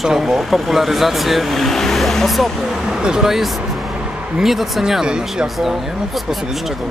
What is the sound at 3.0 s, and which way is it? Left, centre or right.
Speech, centre.